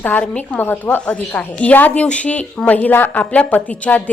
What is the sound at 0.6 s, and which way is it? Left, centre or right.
A woman's voice, left.